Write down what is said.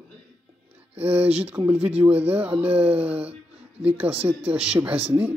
جيتكم بالفيديو هذا على les cassettes تاع الشاب حسني.